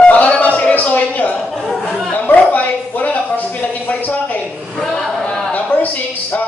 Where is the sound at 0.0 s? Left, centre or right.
Left.